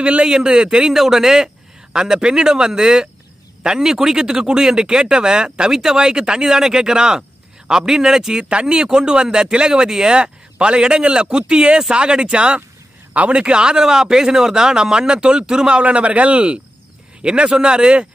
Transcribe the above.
இல்லை என்று தெரிந்தவுடனே அந்த பெண்ணிடம் வந்து தண்ணி குடிக்கிறதுக்கு குடு என்று கேட்டவன் தவித்த வாய்க்கு தண்ணி தானே கேட்கிறான் அப்படின்னு நினைச்சு தண்ணியை கொண்டு வந்த திலகவதிய பல இடங்கள்ல குத்தியே சாகடிச்சான். அவனுக்கு ஆதரவா பேசினவர் தான் நம் அண்ணன் தொல் திருமாவளவன் அவர்கள். என்ன சொன்னாரு?